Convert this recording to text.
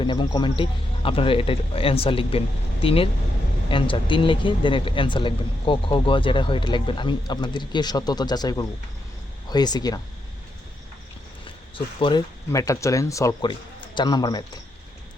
এবং কমেন্টে আপনারা এটার অ্যান্সার লিখবেন। তিনের অ্যান্সার তিন লিখে দেন একটা অ্যান্সার লিখবেন, ক খ গ যেটা হয় এটা লিখবেন। আমি আপনাদেরকে সত্যতা যাচাই করব হয়েছে কিনা। সো পরের ম্যাথটা চলেন সলভ করি। 4 নম্বর ম্যাথ।